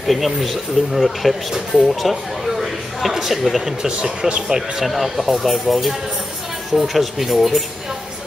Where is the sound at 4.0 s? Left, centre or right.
Right.